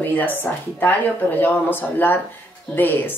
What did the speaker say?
Vida, Sagitario, pero ya vamos a hablar de eso.